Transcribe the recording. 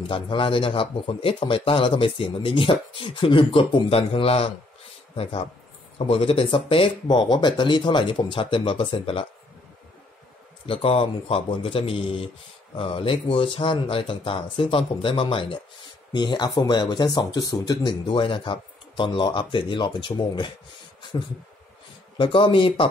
ดันข้างล่างด้วยนะครับบางคนเอ๊ะทำไมตั้งแล้วทำไมเสียงมันไม่เงียบ ลืมกดปุ่มดันข้างล่าง นะครับข้างบนก็จะเป็นสเปคบอกว่าแบตเตอรี่เท่าไหร่นี่ผมชาร์จเต็ม 100%ไปแล้ว แล้วก็มุมขวาบนก็จะมี เลขเวอร์ชันอะไรต่างๆ ซึ่งตอนผมได้มาใหม่เนี่ย มีให้อัพเฟิร์มแวร์เวอร์ชัน2.0.1 ด้วยนะครับ ตอนรออัปเดตนี่รอเป็นชั่วโมงเลย แล้วก็มีปรับ